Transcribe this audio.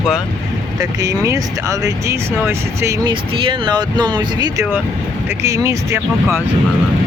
Такий міст, але дійсно ось цей міст є на одному з відео, такий міст я показувала.